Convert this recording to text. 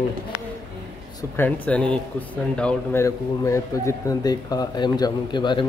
So friends, any question doubt मेरे को, मैं तो जितना देखा IIM Jammu के बारे में।